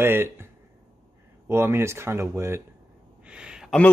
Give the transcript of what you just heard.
Wet. Well, I mean, it's kind of wet. I'm a